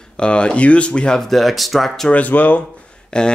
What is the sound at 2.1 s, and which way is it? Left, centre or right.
Speech, left.